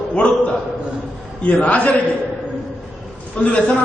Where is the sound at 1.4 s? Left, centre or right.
Left.